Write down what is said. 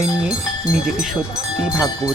নিয়ে নিজেকে সত্যিই ভাগ্যবতী।